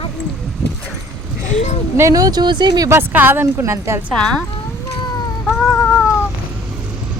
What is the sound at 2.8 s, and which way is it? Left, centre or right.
Speech, right.